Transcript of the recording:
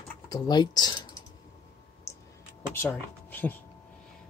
The light. Oops, sorry.